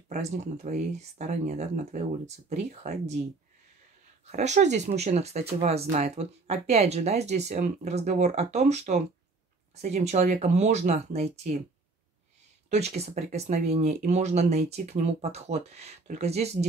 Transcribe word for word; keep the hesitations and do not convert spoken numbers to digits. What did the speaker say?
Праздник на твоей стороне, да, на твоей улице. Приходи. Хорошо, здесь мужчина, кстати, вас знает. Вот опять же, да, здесь разговор о том, что с этим человеком можно найти точки соприкосновения и можно найти к нему подход. Только здесь